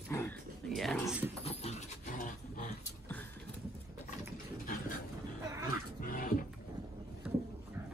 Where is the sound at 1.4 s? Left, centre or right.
Left.